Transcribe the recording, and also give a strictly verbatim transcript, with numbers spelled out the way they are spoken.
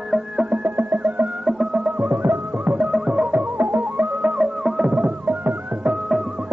(no speech)